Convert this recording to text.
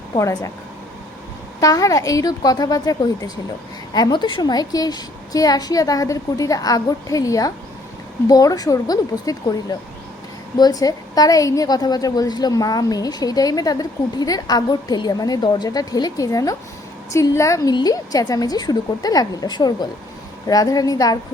পড়া যাক। তাহারা এইরূপ কথাবার্তা কহিতেছিল, এমত সময় কে কে আসিয়া তাহাদের কুটিরে আগর ঠেলিয়া বড় শোরগোল উপস্থিত করিল। বলছে তারা এই নিয়ে কথাবার্তা বলছিল মা মেয়ে, সেই টাইমে তাদের কুটিরের আগর ঠেলিয়া মানে দরজাটা ঠেলে কে যেন চিল্লা মিল্লি চেঁচামেচি শুরু করতে লাগিল, শোরগোল। রাধারানী দ্বার।